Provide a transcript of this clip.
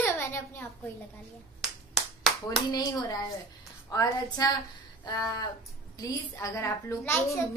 मैंने अपने आप को ही लगा लिया। होली नहीं हो रहा है। और अच्छा प्लीज अगर आप लोग को।